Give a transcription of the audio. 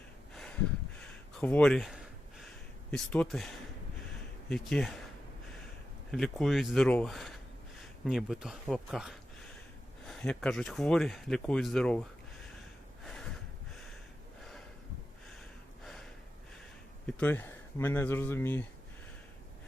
Хворі істоти, які лікують здорових, нібито в лапках. Як кажуть, хворі лікують здорових. І той мене зрозуміє.